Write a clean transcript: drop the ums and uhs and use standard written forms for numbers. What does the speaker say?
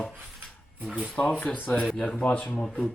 З доставки все. Як бачимо, тут.